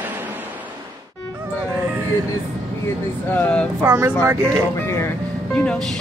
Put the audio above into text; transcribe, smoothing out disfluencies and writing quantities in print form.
Well, we in this farmers market over here. You know.